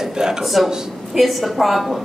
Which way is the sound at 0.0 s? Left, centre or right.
Centre.